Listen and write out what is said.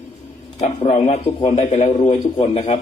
รับรองว่าทุกคนได้ไปแล้วรวยทุกคนนะครับ